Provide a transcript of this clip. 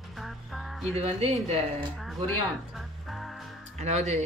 இது வந்து இந்த கொரியான், அதாவது.